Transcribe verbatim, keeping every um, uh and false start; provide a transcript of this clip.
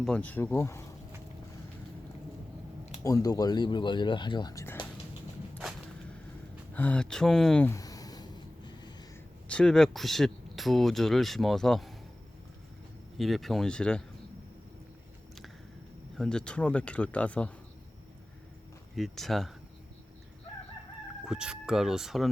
한번 주고 온도 관리, 물 관리를 하려고 합니다. 아, 총 칠백구십이 주를 심어서 이백 평 온실에 현재 천오백 킬로그램 따서 일 차 고춧가루 서른.